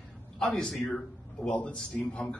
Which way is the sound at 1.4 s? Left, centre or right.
Centre.